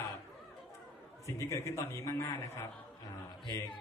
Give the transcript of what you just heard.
สิ่งที่เกิดขึ้นตอนนี้มาก ๆ นะครับเพลง